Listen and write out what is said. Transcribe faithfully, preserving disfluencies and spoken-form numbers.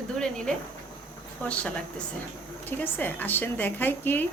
দূরে নিলে ফর্সা লাগতেছে, ঠিক আছে? আসেন দেখাই কি।